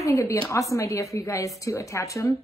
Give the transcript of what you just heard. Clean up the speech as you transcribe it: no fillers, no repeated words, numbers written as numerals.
I think it'd be an awesome idea for you guys to attach them.